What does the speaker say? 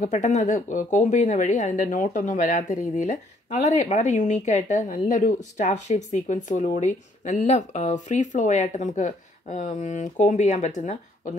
പെട്ടെന്ന് അത് കോമ്പ് ചെയ്യുന്ന വഴി അതിന്റെ നോട്ടൊന്നും വരാത്ത രീതിയിൽ വളരെ വളരെ യുണീക്കായിട്ട് നല്ലൊരു സ്റ്റാർ ഷേപ്പ് സീക്വൻസോടുകൂടി നല്ല ഫ്രീ ഫ്ലോ ആയിട്ട് നമുക്ക് കോമ്പ് ചെയ്യാൻ പറ്റുന്ന ഒന്ന്.